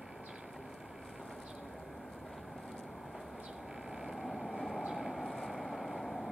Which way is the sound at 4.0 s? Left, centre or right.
Centre.